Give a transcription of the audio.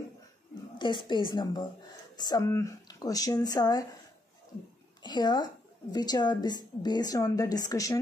This page number. Some questions are here which are based on the discussion.